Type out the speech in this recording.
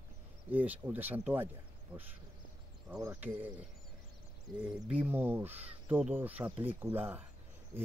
O de Santoalla, pois ahora que vimos todos a película.